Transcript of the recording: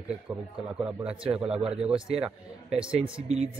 Con la collaborazione con la Guardia Costiera per sensibilizzare.